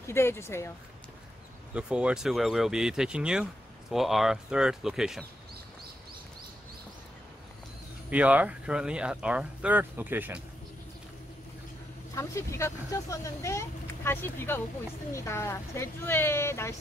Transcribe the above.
기대해 주세요. Look forward to where we'll be taking you for our third location. We are currently at our third location. 잠시 비가 그쳤었는데 다시 비가 오고 있습니다. 제주의 날씨.